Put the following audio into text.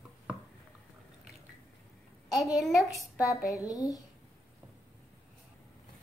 And it looks bubbly.